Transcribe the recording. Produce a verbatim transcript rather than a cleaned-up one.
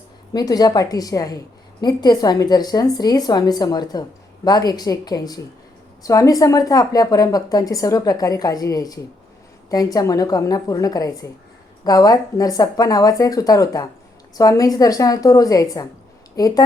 मी तुझ्या पाठीशी आहे. नित्य स्वामी दर्शन. श्री स्वामी समर्थ. भाग एकशे एक्क्याऐंशी. स्वामी समर्थ आपल्या परमभक्तांची सर्व प्रकारे काळजी घ्यायची, त्यांच्या मनोकामना पूर्ण करायचे. गावात नरसप्पा नावाचा एक सुतार होता. स्वामींच्या दर्शनाला तो रोज यायचा. येताना.